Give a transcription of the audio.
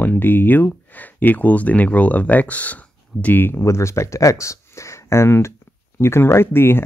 Du equals the integral of x d with respect to x. And you can write the